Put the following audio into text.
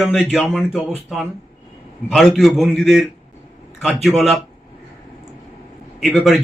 জার্মানিতে অবস্থান, ভারতীয় বন্দীদের কার্যকলাপ, এ ব্যাপারে।